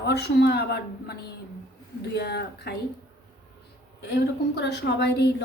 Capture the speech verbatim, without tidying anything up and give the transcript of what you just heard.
খাওয়ার সময় আবার মানে ধুইয়া খাই। এরকম করে সবাইরই।